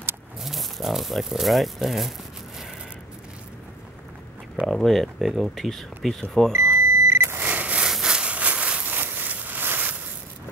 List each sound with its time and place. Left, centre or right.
0.4 s speech: centre
4.6 s speech: centre
6.5 s vehicle: right
7.3 s beep: right
7.8 s sawing: centre
8.2 s a sound: right
8.8 s a sound: right